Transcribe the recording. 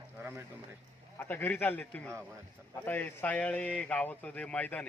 रमेश डुमरे. आता घरी चालले तुम्ही? हा, बाहेर चाललो. आता हे सायाळे गावाचं जे मैदान.